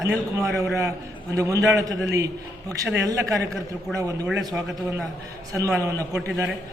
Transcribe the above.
ಅನಿಲ್ ಕುಮಾರ್ ಅವರ ಒಂದು ಮುಂದಾಳತ್ವದಲ್ಲಿ ಪಕ್ಷದ ಎಲ್ಲ ಕಾರ್ಯಕರ್ತರು ಕೂಡ ಒಂದು ಒಳ್ಳೆಯ ಸ್ವಾಗತವನ್ನು, ಸನ್ಮಾನವನ್ನು ಕೊಟ್ಟಿದ್ದಾರೆ.